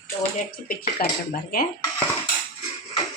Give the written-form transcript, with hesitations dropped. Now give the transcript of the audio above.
ஒன்று எடுத்து பிச்சு காட்டுறேன் பாருங்க.